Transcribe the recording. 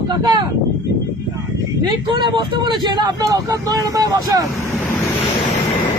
কাকা, ঠিক করে বসতে বলেছি, এটা আপনার অকাত নয়, এরকম বসান।